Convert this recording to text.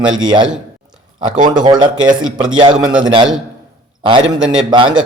നൽകിയാൽ account holder കേസിൽ പ്രതിയാകുമെന്നതിനാൽ ആരും തന്നെ ബാങ്ക്.